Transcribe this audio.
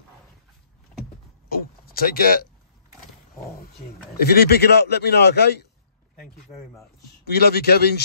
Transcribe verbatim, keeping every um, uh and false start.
Oh, take care. Oh, gee, man. If you need picking up, let me know, okay? Thank you very much. We love you, Kevin.